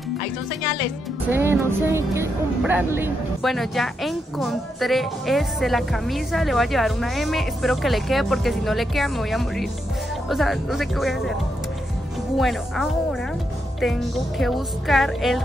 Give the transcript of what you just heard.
Ahí son señales. No sé qué comprarle. Bueno, ya encontré la camisa. Le voy a llevar una M. Espero que le quede, porque si no le queda me voy a morir. O sea, no sé qué voy a hacer. Bueno, ahora tengo que buscar el